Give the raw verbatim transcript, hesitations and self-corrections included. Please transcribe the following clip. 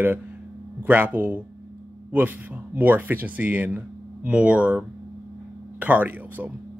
To grapple with more efficiency and more cardio. So.